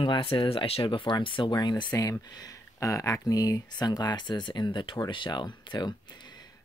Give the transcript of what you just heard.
Sunglasses I showed before, I'm still wearing the same Acne sunglasses in the tortoiseshell. So